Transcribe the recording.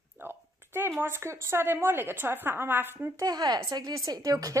Nå, det er mors skyld, så er det mor lægger tøj frem om aftenen. Det har jeg altså ikke lige set. Det er jo.